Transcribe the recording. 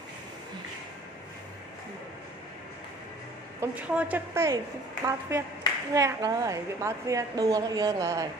កុំឈរជិតពេកបើទ្វារងាក់ហើយវាបើទ្វារដួលយើងហើយ។